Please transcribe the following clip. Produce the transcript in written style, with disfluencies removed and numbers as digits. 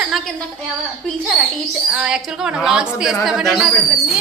నాకు ఇందాక పిలిచారా టీచర్? యాక్చువల్గా మనం వ్లాగ్స్ తీస్తామని నాకు.